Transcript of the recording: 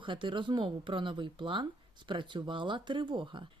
Розмову про новий план, спрацювала тривога.